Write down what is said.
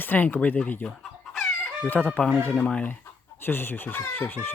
Быстренько, бо йде відео. І у тата пам'яті немає. Все, все, все, все, все, все, все.